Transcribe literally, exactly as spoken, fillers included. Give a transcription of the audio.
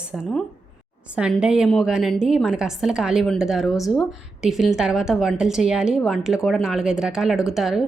Sunday ఏమో కానండి, మనకు అస్సలు ఖాళీ ఉండదు ఆ రోజు. టిఫిన్ల తర్వాత వంటలు చేయాలి. వంటలు కూడా నాలుగైదు రకాలు అడుగుతారు.